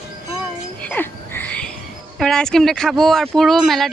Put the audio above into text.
এবার আইসক্রিমটা খাবো আর পুরো মেলাটা।